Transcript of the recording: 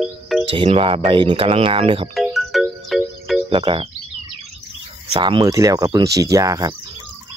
จะเห็นว่าใบนี่กำลังงามเลยครับ แล้วก็ 3 มื้อที่แล้วก็เพิ่งฉีดยาครับ